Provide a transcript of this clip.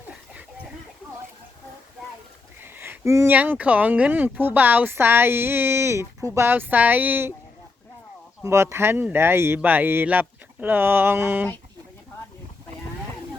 ยังขอเงินผู้บ่าวใส ผู้บ่าวใส บ่ทันได้ใบรับรอง